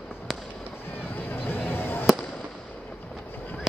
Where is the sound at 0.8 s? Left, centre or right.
Left.